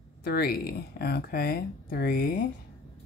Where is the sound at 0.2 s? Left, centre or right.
Left.